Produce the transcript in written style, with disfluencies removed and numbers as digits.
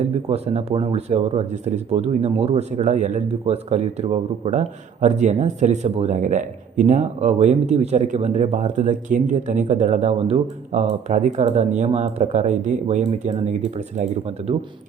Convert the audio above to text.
LLB ಕೋರ್ಸನ್ನು ಪೂರ್ಣಗೊಳಿಸಿದವರು ಅರ್ಜಿ ಸಲ್ಲಿಸಬಹುದು. ಇನ್ನು 3 ವರ್ಷಗಳ LLB course ಕಲಿಯುತ್ತಿರುವವರು ಕೂಡ ಅರ್ಜಿಯನ್ನು ಸಲ್ಲಿಸಬಹುದಾಗಿದೆ. ಇನ್ನು ವಯೋಮಿತಿ ವಿಚಾರಕ್ಕೆ ಬಂದರೆ, ಭಾರತದ ಕೇಂದ್ರೀಯ ತನಿಖಾ ದಳದ ಒಂದು ಪ್ರಾಧಿಕಾರದ ನಿಯಮ ಪ್ರಕಾರ ಇಲ್ಲಿ ವಯೋಮಿತಿಯನ್ನು ನಿಗದಿಪಡಿಸಲಾಗಿರುವಂಥದ್ದು.